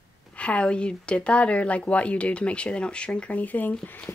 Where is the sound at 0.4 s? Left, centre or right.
Centre.